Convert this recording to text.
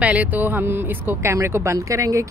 पहले तो हम इसको कैमरे को बंद करेंगे।